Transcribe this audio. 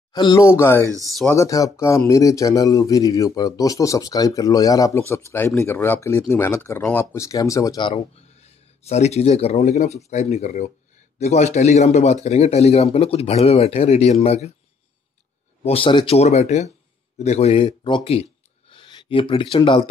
Hello guys, स्वागत है आपका मेरे channel we review पर। दोस्तों सब्सक्राइब कर लो यार, आप लोग सब्सक्राइब नहीं कर रहे हो, आपके लिए इतनी मेहनत कर रहा हूँ, आपको स्कैम से बचा रहा हूँ, सारी चीज़ें कर रहा हूँ, लेकिन आप सब्सक्राइब नहीं कर रहे हो। देखो आज टेलीग्राम पे बात करेंगे। टेलीग्राम पे ना कुछ भड़वे बैठे हैं रेडी अन्ना के, बहुत सारे चोर बैठे हैं। देखो ये रॉकी, ये प्रिडिक्शन डालता।